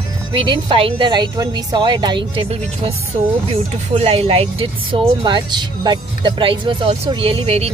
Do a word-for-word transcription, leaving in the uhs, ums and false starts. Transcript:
We didn't find the right one. We saw a dining table which was so beautiful. I liked it so much, but the price was also really very